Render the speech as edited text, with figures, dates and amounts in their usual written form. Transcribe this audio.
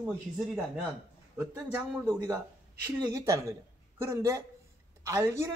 시설이라면 어떤 작물도 우리가 실력이 있다는 거죠. 그런데 알기를